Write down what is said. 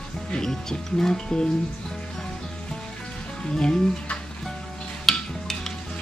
I-check natin. Ayan.